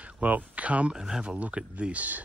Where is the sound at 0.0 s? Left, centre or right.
Right.